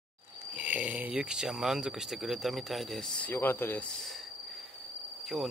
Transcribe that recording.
ゆきちゃん満足してくれたみたいです。よかったです。今日。